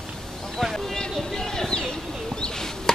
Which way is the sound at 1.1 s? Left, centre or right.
Centre.